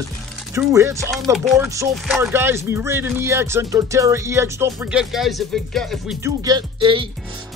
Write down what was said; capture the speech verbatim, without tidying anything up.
Two hits on the board so far, guys. Miraidon E X and Torterra E X. Don't forget, guys, if it get, if we do get a